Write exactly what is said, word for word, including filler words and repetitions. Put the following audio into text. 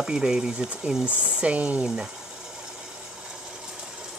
Babies. It's insane.